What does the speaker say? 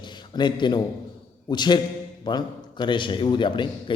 અને તેનો ઉછેર પણ કરે છે, એવું આપણે કહી.